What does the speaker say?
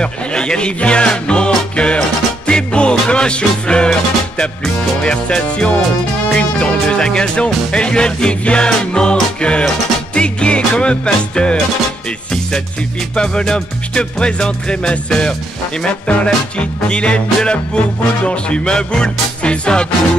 Et il a dit viens mon cœur, t'es beau comme un chou-fleur, t'as plus de conversation qu'une tondeuse à gazon. Elle lui a dit viens mon cœur, t'es gai comme un pasteur. Et si ça te suffit pas, bonhomme, je te présenterai ma sœur. Et maintenant la petite Guylaine de la Bourboule dont je suis ma boule, c'est sa boule.